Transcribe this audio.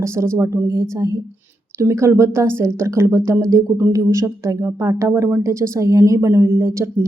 जाडसरच वाटून घ्यायचं आहे. तुम्ही खलबत्ता असेल तर खलबत्त्यामध्ये कुटून घेऊ शकता किंवा पाटा वरवंट्याच्या साह्याने बनवलेल्या चटण्या.